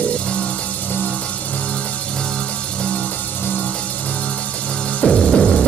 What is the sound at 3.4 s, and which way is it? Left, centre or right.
Music, left.